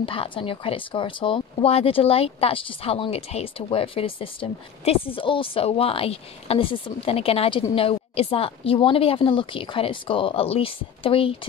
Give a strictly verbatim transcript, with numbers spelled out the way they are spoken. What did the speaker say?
Impact on your credit score at all. Why the delay? That's just how long it takes to work through the system. This is also why, and this is something again I didn't know, is that you want to be having a look at your credit score at least three to